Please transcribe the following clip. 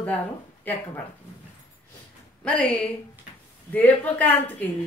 దారం ఎక్కబడుతుంది. మరి దీపకాంతికి.